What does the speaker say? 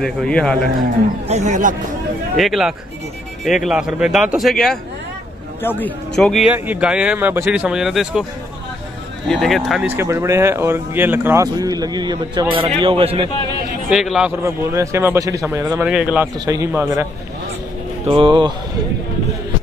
देखो ये हाल है। 1 लाख, 1 लाख रुपए। दांतों से क्या है? चौकी। चौकी है। ये गाय है, मैं बछड़ी समझ रहा था इसको। ये देखिए थन इसके बड़े बड़े हैं और ये लकरास हुई हुई लगी हुई है, बच्चा वगैरह दिया होगा इसने। 1 लाख रुपए बोल रहे हैं इसके, मैं बछड़ी समझ रहा था, मैंने कहा 1 लाख तो सही ही मांग रहा है। तो।